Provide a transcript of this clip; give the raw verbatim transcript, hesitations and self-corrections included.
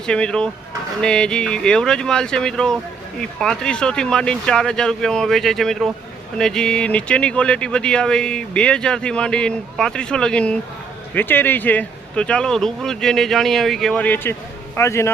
છે મિત્રો. અને જે એવરેજ માલ છે મિત્રો, એ પાંત્રીસોથી માંડીને ચાર હજાર રૂપિયામાં વેચાય છે મિત્રો. અને જે નીચેની ક્વોલિટી બધી આવે એ બે હજારથી માંડીને પાંત્રીસો લગીન વેચાઈ રહી છે. તો ચાલો, રૂબરૂ જઈને જાણી આવી કેવા રહે છે આજના.